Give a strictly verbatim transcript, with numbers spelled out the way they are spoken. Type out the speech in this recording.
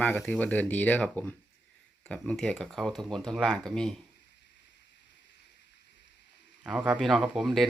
มาก็ถือว่าเดินดีเด้อครับผม ครับบางเทียกับเข้าทั้งบนทั้งล่างก็มี เอาครับพี่น้องครับผมเด่น